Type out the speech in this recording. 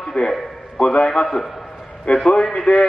でございます。そういう意味で。